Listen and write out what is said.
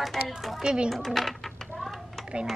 Kevin, okay. Try.